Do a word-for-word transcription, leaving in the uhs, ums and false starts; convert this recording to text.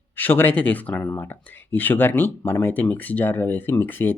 Sugar అయితే తీసుకున్నాను అనమాట. ఈ షుగర్ని మనమైతే మిక్సీ జార్లో వేసి మిక్సీ.